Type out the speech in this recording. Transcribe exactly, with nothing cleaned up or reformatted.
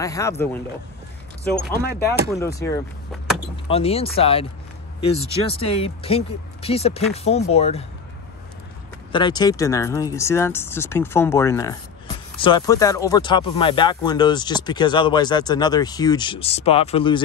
I have the window. So on my back windows here, on the inside is just a pink piece of pink foam board that I taped in there. You can see that? It's just pink foam board in there. So I put that over top of my back windows just because otherwise that's another huge spot for losing.